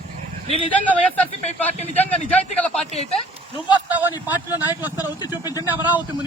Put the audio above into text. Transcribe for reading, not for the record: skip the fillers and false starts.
నీ నిజంగా వైఎస్ఆర్సీపీ పార్టీ నిజంగా నిజాయితీ గల పార్టీ అయితే నువ్వు వస్తావో నీ పార్టీలో నాయకులు వస్తారో వచ్చి చూపించండి. అమరావతి.